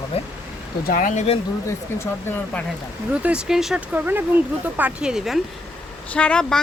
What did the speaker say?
হবে। তো যারা নেবেন দ্রুত স্ক্রিনশট দেন আর পাঠিয়ে দেন। দ্রুত স্ক্রিনশট করবেন এবং দ্রুত পাঠিয়ে দিবেন। সারা।